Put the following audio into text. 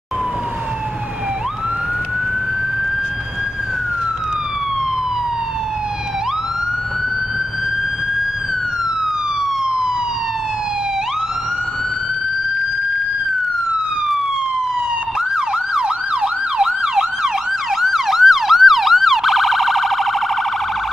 (no speech)